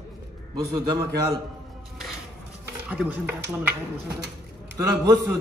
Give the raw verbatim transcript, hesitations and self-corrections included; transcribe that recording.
بص قدامك يلا. حد برشام بتاع طلع من حاجات البرشام ده. قلت لك بص.